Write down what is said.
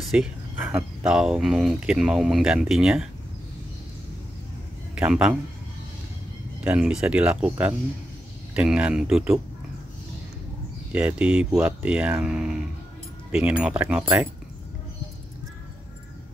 Bersih atau mungkin mau menggantinya, gampang dan bisa dilakukan dengan duduk. Jadi buat yang ingin ngoprek-ngoprek.